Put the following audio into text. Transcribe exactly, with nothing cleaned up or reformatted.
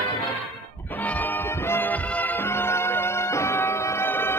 (no speech)